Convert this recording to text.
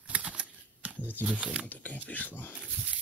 За телефоном такая пришла.